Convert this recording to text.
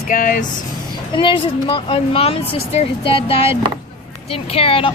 Guys. And there's his mom and sister. His dad died. Didn't care at all.